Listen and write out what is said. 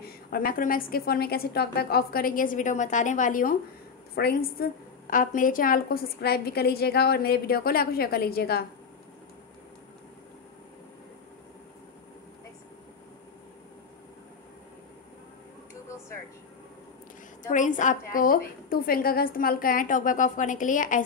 और माइक्रोमैक्स के फ़ोन में कैसे talk back of करेंगे इस वीडियो में बताने वाली हूँ। फ्रेंड्स, आप मेरे चैनल को सब्सक्राइब भी कर लीजिएगा और मेरे वीडियो को लाइक और शेयर कर लीजिएगा। फ्रेंड्स, आपको टू फिंगर का इस्तेमाल करना है talk back of करने के लिए।